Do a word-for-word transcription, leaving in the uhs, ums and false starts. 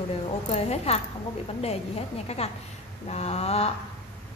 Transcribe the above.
Đều ok hết ha, không có bị vấn đề gì hết nha các anh. Đó.